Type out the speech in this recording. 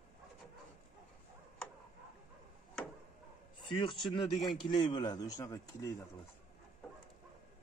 Suyuq chinni degan kley bo'ladi, o'shanaqa kleyda qilasiz.